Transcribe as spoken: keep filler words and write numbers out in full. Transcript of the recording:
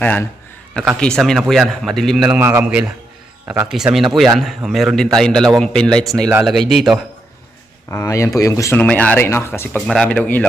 Ayan, nakakisami na po yan. Madilim na lang mga kamukil. Nakakisami na po yan. Meron din tayong dalawang pin lights na ilalagay dito. Ah, yan po yung gusto ng may-ari, no? Kasi pag marami daw ilaw,